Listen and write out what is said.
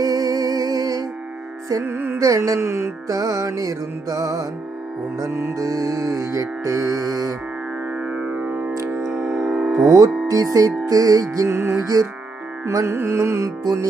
செந்தணன் தானிருந்தான் உணர்ந்து எட்டே. போற்றிசைத்து இன்னுயிர் மன்னும் புனி.